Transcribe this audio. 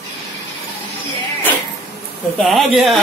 तो आ गया।